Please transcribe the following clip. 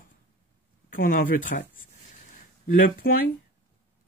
qu'on en veut 13. Le point